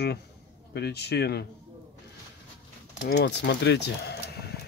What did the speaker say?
Причину. Вот, смотрите.